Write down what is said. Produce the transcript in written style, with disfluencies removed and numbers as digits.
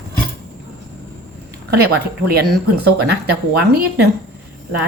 เขาเรียกว่าทุเรียนเพิ่งสุกอะนะจะหวงนิดนึง ร้าน